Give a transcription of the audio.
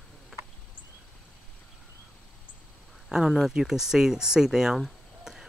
I don't know if you can see them.